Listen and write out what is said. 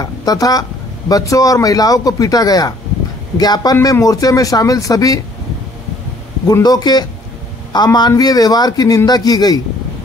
तथा बच्चों और महिलाओं को पीटा गया। ज्ञापन में मोर्चे में शामिल सभी गुंडों के अमानवीय व्यवहार की निंदा की गई।